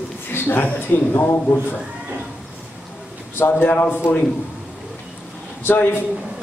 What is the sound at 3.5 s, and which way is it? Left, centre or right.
Speech, left.